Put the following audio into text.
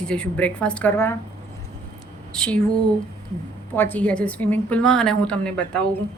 જઈશું બ્રેકફાસ્ટ કરવા. શિવું પહોંચી ગયા છે સ્વિમિંગ પુલમાં અને હું તમને બતાવું.